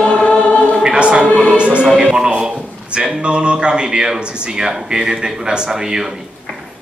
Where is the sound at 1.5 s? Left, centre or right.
Right.